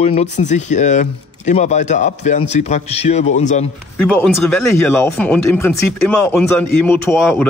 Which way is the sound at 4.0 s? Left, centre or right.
Centre.